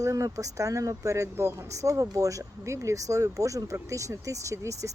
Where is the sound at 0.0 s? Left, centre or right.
Right.